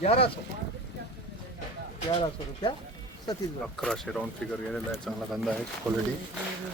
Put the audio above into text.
1100, 1100 रुपया Satish. 1100 round figure गेलेला आहे. चांगला कांदा आहे, क्वालिटी.